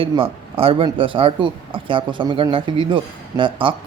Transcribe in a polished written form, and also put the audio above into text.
છેદમાં R1 plus R2. આખે આખું સમીકરણ નાખી દીધો અને આ.